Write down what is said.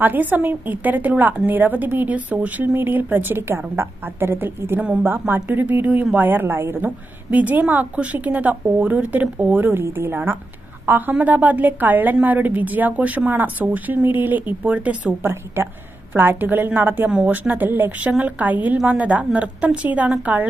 അതേസമയം ഇത്തരത്തിലുള്ള നിരവധി വീഡിയോ സോഷ്യൽ മീഡിയയിൽ പ്രചരിക്കാറുണ്ട്. അത്തരത്തിൽ ഇതിനു മുമ്പ് മറ്റൊരു വീഡിയോയും വൈറലായിരുന്നു. വിജയം ആഘോഷിക്കുന്നത് ഓരോരുത്തരും ഓരോ രീതിയിലാണ്. അഹമ്മദാബാദിലെ കള്ളന്മാരുടെ വിജയാഘോഷമാണ് സോഷ്യൽ മീഡിയയിലെ ഇപ്പോഴത്തെ സൂപ്പർ ഹിറ്റ്. ഫ്ളാറ്റുകളിൽ നടത്തിയ മോഷണത്തിൽ ലക്ഷങ്ങൾ കയ്യിൽ വന്നത് നൃത്തം ചെയ്താണ്.